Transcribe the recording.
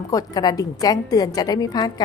กดกระดิ่งแจ้งเตือนจะได้ไม่พลาด